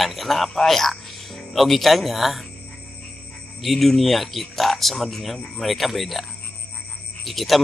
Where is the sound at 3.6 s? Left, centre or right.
Centre.